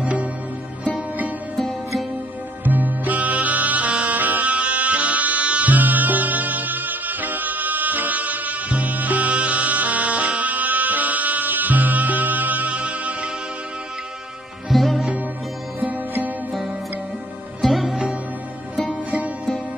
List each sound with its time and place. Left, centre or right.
0.0 s music: right
1.6 s music: centre
2.6 s music: right
14.7 s music: centre
15.8 s music: right
17.6 s music: centre
19.0 s music: right